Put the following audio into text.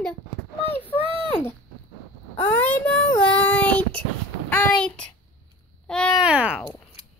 My friend! I'm alright. Ow.